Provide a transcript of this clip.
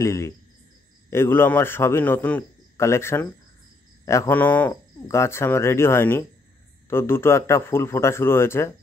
Lily. এগুলো আমার সবই নতুন কালেকশন, এখনও গাছ আমার রেডি হয়নি। তো দুটো একটা ফুল ফোটা শুরু হয়েছে।